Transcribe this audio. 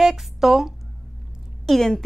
Texto,